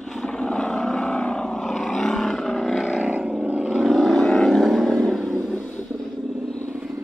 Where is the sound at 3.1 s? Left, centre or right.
Right.